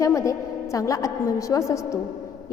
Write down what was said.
त्यामध्ये चांगला आत्मविश्वास असतो.